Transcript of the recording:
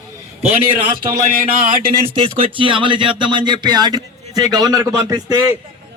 పోనీ రాష్ట్రంలోనైనా ఆర్డినెన్స్ తీసుకొచ్చి అమలు చేద్దామని చెప్పి ఆర్డినెన్స్ చేసి గవర్నర్కు పంపిస్తే.